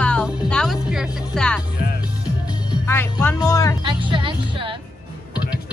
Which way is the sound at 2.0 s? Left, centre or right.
Centre.